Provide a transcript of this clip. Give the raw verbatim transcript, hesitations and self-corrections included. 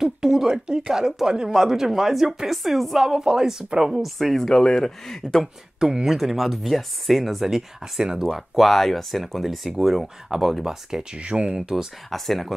Tudo aqui, cara. Eu tô animado demais e eu precisava falar isso pra vocês, galera. Então, tô muito animado, vi as cenas ali, a cena do aquário, a cena quando eles seguram a bola de basquete juntos, a cena quando